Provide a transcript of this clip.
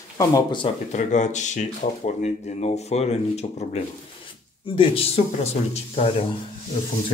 Am apăsat pe trăgaci și a pornit din nou fără nicio problemă. Deci, supra-solicitarea funcțională.